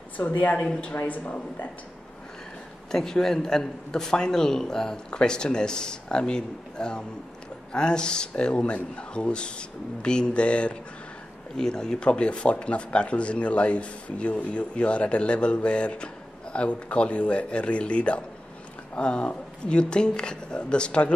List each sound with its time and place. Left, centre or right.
0.2 s speech: left
2.9 s a man's voice: centre